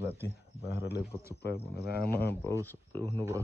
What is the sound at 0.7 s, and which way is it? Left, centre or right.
Speech, left.